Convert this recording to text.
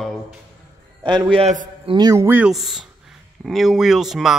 And we have new wheels. New wheels.